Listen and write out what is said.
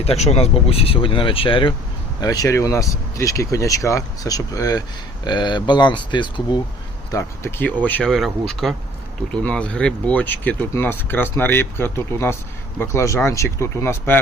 І так, що у нас, бабусі, сьогодні на вечерю? На вечерю у нас трішки коньячка, це щоб баланс тиску був. Так, такі овочеві рагушка. Тут у нас грибочки, тут у нас красна рибка, тут у нас баклажанчик, тут у нас.